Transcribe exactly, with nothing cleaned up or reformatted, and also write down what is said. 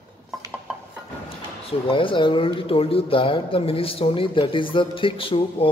So guys, I already told you that the minestrone, that is the thick soup of